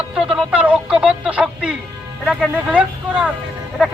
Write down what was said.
ছাত্র জনতার ঐক্যবদ্ধ শক্তি, এটাকে নেগলেক্ট করার, এটাকে।